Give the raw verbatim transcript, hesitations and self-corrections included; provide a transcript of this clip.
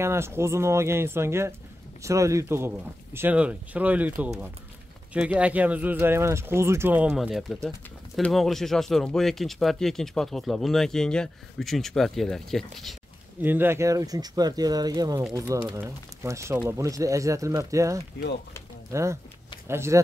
Ana shu qo'zini olgan insonga chiroyli yutug'i bor. Ishonavering, chiroyli yutug'i bor. Chunki akamiz o'zlari mana shu qo'zi uchun olganman deyapti-da. Telefon qilishga shoshilavering. Bu ikkinchi partiya, ikkinchi podxodlar. Bundan keyingi uchinchi partiyalar ketdik. Endi akalar uchinchi partiyalariga mana qo'zilarni qarang. Mashalloh. Buni ichida ajratilmabdi-ya? Yo'q. Ha? Ajrat.